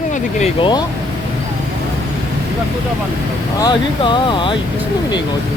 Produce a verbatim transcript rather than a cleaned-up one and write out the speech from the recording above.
새끼네 이거. 네가 또 잡았는다. 아, 그러니까 아, 이 미친놈이네 이거.